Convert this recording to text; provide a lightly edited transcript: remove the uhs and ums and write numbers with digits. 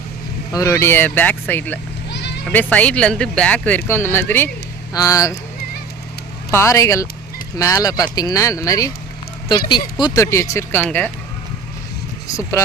அவருடைய பேக் சைடில் அப்படியே சைட்லேருந்து பேக் வரைக்கும் அந்த மாதிரி பாறைகள் மேலே பார்த்திங்கன்னா இந்த மாதிரி தொட்டி, பூத்தொட்டி வச்சுருக்காங்க. சூப்பராக.